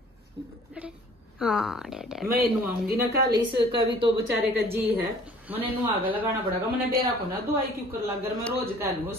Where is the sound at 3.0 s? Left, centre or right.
Right.